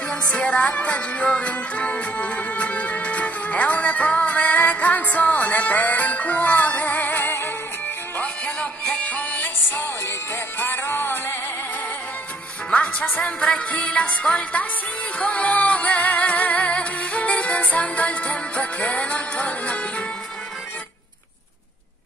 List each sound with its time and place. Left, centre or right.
0.1 s music: left
7.2 s synthetic singing: left
8.2 s music: left
10.6 s music: left
13.0 s music: left